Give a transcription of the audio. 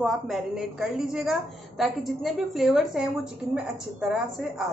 आप मैरिनेट कर लीजिएगा ताकि जितने भी फ्लेवर्स हैं वो चिकन में अच्छी तरह से आ।